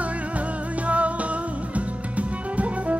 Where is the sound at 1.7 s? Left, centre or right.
Right.